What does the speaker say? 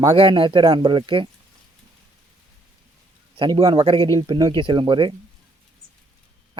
மக நட்சத்திர அன்பர்களுக்கு சனி பகவான் வக்கரகதியில் பின்னோக்கி செல்லும்போது.